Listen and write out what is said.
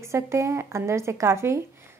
देख सकते हैं अंदर से काफ़ी।